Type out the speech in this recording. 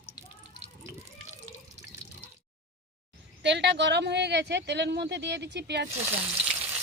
তেলটা গরম হয়ে গেছে, তেলের মধ্যে দিয়ে দিচ্ছি পেঁয়াজ কোচানো।